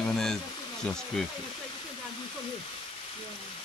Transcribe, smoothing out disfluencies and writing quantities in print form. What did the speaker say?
Is just perfect.